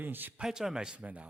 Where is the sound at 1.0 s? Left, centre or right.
Right.